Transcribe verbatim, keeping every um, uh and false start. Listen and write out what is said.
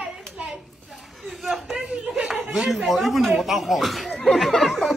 Very hot, even the water hot.